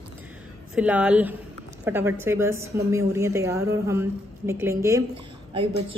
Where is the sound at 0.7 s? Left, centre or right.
Centre.